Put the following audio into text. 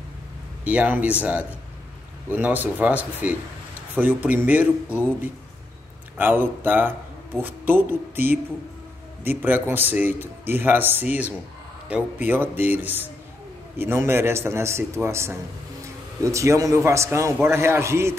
E a amizade. O nosso Vasco, filho, foi o primeiro clube a lutar por todo tipo de preconceito e racismo é o pior deles e não merece estar nessa situação. Eu te amo, meu Vascão, bora reagir.